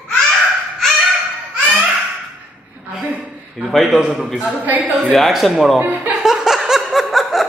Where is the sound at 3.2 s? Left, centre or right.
Centre.